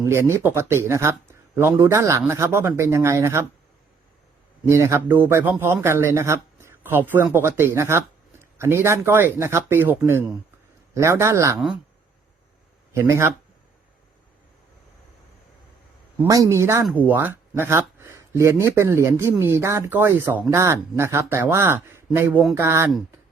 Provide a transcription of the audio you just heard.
เหรียญนี้ปกตินะครับ ลองดูด้านหลังนะครับ ว่ามันเป็นยังไงนะครับ นี่นะครับ ดูไปพร้อม ๆ กันเลยนะครับ ขอบเฟืองปกตินะครับ อันนี้ด้านก้อยนะครับ ปี61แล้วด้านหลัง เห็นไหมครับ ไม่มีด้านหัวนะครับ เหรียญนี้เป็นเหรียญที่มีด้านก้อยสองด้านนะครับ แต่ว่าในวงการ